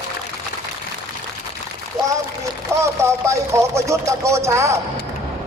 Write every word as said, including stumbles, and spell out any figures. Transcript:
ความผิดข้อต่อไปของประยุทธ์จันทร์โอชา